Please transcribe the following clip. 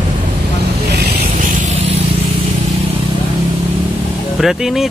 Berarti ini